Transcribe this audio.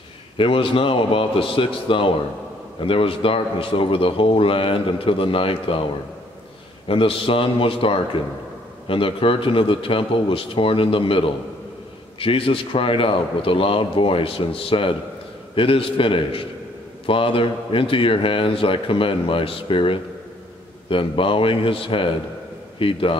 It was now about the sixth hour, and there was darkness over the whole land until the ninth hour. And the sun was darkened, and the curtain of the temple was torn in the middle. Jesus cried out with a loud voice and said, "It is finished. Father, into your hands I commend my spirit." Then bowing his head, he died.